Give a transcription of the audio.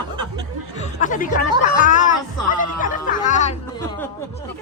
Asa di ka na saan? Asa di ka na saan?